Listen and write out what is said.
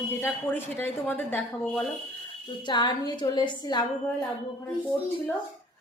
যেটা করি সেটাই তোমাদের দেখাবো বলো। তো চা নিয়ে চলে এসেছি লাবুর ঘরে, লাবু ওখানে পড়ছিল।